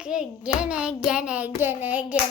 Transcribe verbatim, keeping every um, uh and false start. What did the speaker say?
Gene gene gene gene.